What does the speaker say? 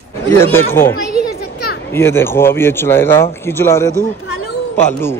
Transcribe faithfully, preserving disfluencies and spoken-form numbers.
ये देखो, ये देखो, अब ये चलाएगा। की चला रहे तू? भालू।